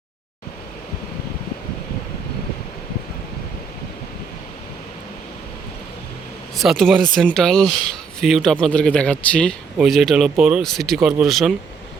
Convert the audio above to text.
সাতুমারের central ভিউটা আপনাদেরকে দেখাচ্ছি। ওই যে এটা হলো পৌর সিটি কর্পোরেশন।